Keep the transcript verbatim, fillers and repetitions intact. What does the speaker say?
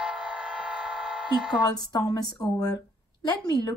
He calls Thomas over. Let me look.